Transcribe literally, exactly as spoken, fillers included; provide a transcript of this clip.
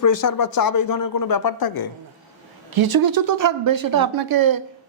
Pressure বা চাপ এই ধরনের কোনো ব্যাপার থাকে? কিছু কিছু তো থাকবে, সেটা আপনাকে।